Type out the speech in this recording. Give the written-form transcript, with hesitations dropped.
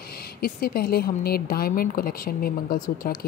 इससे पहले हमने डायमंड कलेक्शन में मंगलसूत्रा के।